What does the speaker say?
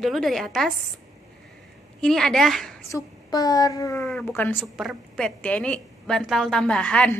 Dulu dari atas. Ini ada super, bukan super bed ya, ini bantal tambahan.